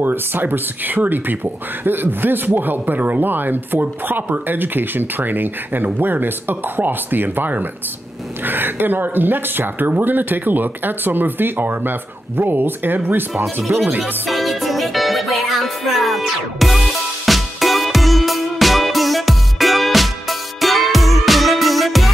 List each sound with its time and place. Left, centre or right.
0.0 s speech: right
14.2 s music: centre